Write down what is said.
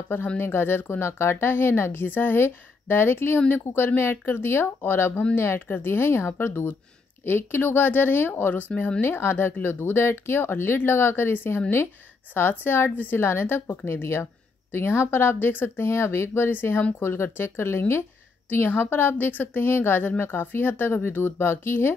पर हमने गाजर को ना काटा है ना घिसा है, डायरेक्टली हमने कुकर में ऐड कर दिया। और अब हमने ऐड कर दिया है यहाँ पर दूध। 1 किलो गाजर है और उसमें हमने आधा किलो दूध ऐड किया और लिड लगाकर इसे हमने 7 से 8 विसिल आने तक पकने दिया। तो यहाँ पर आप देख सकते हैं, अब एक बार इसे हम खोल कर चेक कर लेंगे। तो यहाँ पर आप देख सकते हैं गाजर में काफ़ी हद तक अभी दूध बाकी है।